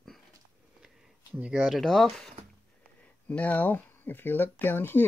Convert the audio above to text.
And you got it off. Now, if you look down here,